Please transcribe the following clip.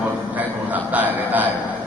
คนใช้โทรศัพท์ได้อะไรได้